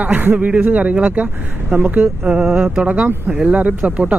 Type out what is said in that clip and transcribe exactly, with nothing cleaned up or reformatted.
വീഡിയോസും കാര്യങ്ങളൊക്കെ നമുക്ക് ആ, തുടങ്ങാം. എല്ലാവരും സപ്പോർട്ട്.